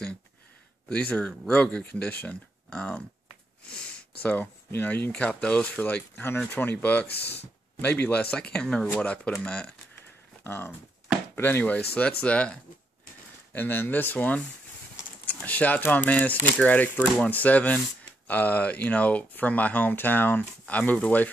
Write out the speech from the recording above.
But these are real good condition. So, you know, you can cop those for like 120 bucks, maybe less. I can't remember what I put them at. But anyway, so that's that. And then this one, shout out to my man Sneaker Addict 317. You know, from my hometown. I moved away